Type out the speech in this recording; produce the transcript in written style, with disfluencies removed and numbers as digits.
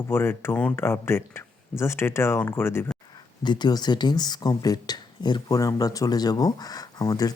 উপরে don't update, just এটা on করে দিবেন। দ্বিতীয় সেটিংস কমপ্লিট। এরপরে আমরা চলে যাব আমাদের।